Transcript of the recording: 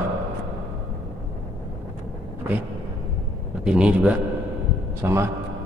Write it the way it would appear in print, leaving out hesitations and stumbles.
Oke, seperti ini juga sama.